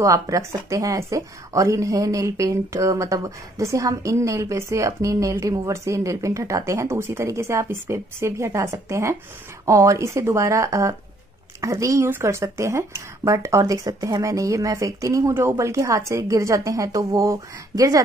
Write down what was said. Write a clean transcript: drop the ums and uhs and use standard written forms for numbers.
तो आप रख सकते हैं ऐसे। और इन्हें नेल पेंट, मतलब जैसे हम इन नेल पे से अपनी नेल रिमूवर से नेल पेंट हटाते हैं तो उसी तरीके से आप इस पे से भी हटा सकते हैं और इसे दोबारा रीयूज कर सकते हैं। बट और देख सकते हैं मैंने ये, मैं फेंकती नहीं हूँ जो, बल्कि हाथ से गिर जाते हैं तो वो गिर जाते।